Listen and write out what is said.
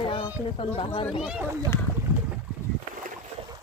अपने सन बाहर।